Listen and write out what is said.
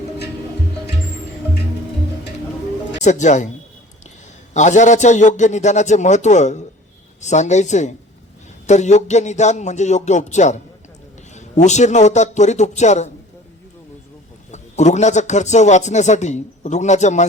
सज्ज आहे. आजाराच्या योग्य निदानाचे महत्त्व सांगायचे तर योग्य निदान म्हणजे योग्य उपचार. उशीर न होता त्वरित उपचार, रुग्णाचा खर्च वाचण्यासाठी, रुग्णाच्या.